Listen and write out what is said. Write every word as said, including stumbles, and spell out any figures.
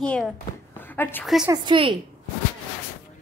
Here. A Christmas tree.